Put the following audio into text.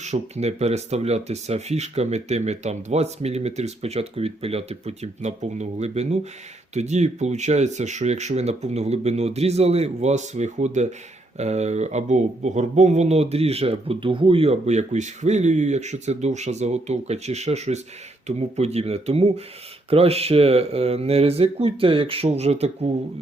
Щоб не переставлятися фішками тими там 20 мм спочатку відпиляти, потім на повну глибину. Тоді виходить, що якщо ви на повну глибину одрізали, у вас виходить або горбом воно одріже, або дугою, або якоюсь хвилею, якщо це довша заготовка, чи ще щось тому подібне. Тому краще не ризикуйте, якщо вже таку.